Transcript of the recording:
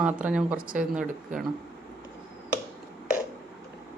മാത്രം ഞാൻ കുറച്ച് ഒന്ന് എടുക്കുകയാണ്.